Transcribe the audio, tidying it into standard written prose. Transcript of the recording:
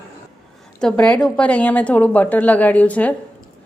તો બ્રેડ ઉપર અહીંયા મેં થોડું બટર લગાડ્યું છે.